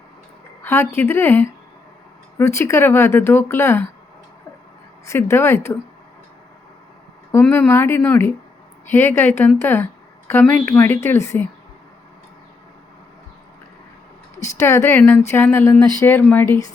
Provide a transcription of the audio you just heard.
ಹಾಕಿದರೆ ರುಚಿಕರವಾದ ಧೋಕ್ಲಾ ಸಿದ್ಧವಾಯಿತು. ಒಮ್ಮೆ ಮಾಡಿ ನೋಡಿ, ಹೇಗಾಯ್ತಂತ ಕಮೆಂಟ್ ಮಾಡಿ ತಿಳಿಸಿ. ಇಷ್ಟ ಆದರೆ ನನ್ನ ಚಾನಲನ್ನು ಶೇರ್ ಮಾಡಿ.